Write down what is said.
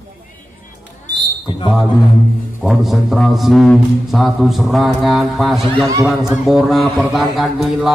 Kembali konsentrasi, satu serangan, passing yang kurang sempurna, pertahankan Mila.